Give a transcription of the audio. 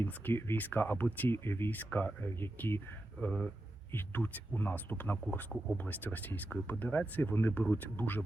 Українські війська або ті війська, які йдуть у наступ на Курську область Російської Федерації, вони беруть дуже.